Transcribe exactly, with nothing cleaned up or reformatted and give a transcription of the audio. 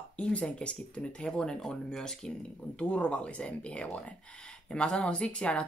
Ihmiseen keskittynyt hevonen on myöskin niin kuin turvallisempi hevonen. Ja mä sanon siksi aina.